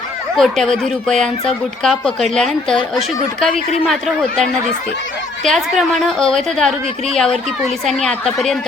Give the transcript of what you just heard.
कोट्यवधी रुपयांचा गुटखा पकडल्यानंतर अशी गुटखा विक्री मात्र होताना दिसते. त्याचप्रमाणे अवैध दारू विक्री यावरती पोलिसांनी आतापर्यंत.